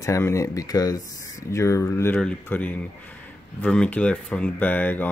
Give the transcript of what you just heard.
Contaminant, because you're literally putting vermiculite from the bag.